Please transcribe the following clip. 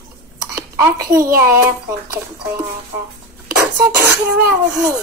Actually, yeah, I am playing chicken playing Minecraft. Stop joking around with me.